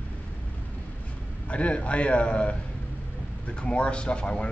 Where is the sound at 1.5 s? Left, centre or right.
Left.